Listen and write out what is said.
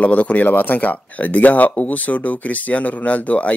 2020-ka. Xidigaha ugu soo dhow Cristiano Ronaldo.